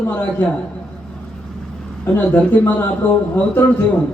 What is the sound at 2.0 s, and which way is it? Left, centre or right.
A man's voice, left.